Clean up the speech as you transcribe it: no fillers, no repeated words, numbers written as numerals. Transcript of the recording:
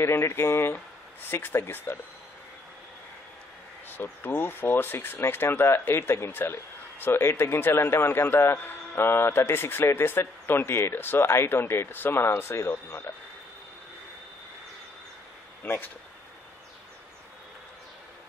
రెండింటికి 6 తగ్గిస్తాడు. So 2 4 6, next ఎంత 8 తగ్గించాలి. సో 8 తగ్గించాలంటే మనకి ఎంత 36లో 8 తీస్తే 28. So I 28. So మన ఆన్సర్ ఇది అవుతుందన్నమాట. నెక్స్ట్.